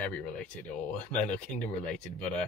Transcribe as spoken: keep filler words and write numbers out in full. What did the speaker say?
Related or Millennial Kingdom related, but uh,